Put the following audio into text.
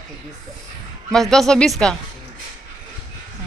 बस 10 और 20 का।